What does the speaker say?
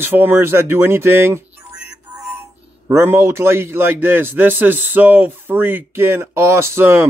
Transformers that do anything remotely like this. This is so freaking awesome.